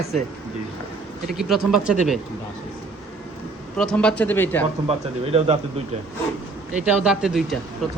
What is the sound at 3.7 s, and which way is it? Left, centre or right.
Speech, centre.